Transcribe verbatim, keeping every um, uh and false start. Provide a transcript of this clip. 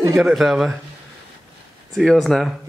You got it, Thelma. Is it yours now?